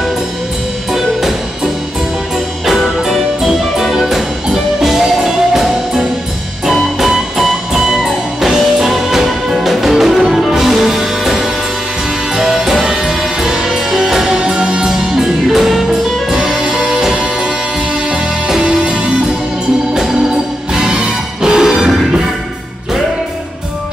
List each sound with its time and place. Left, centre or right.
0.9 s music: centre
19.9 s music: centre